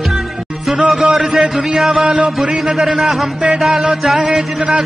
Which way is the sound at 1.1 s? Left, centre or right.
Centre.